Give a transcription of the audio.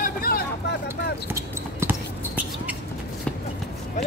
Apat, apat.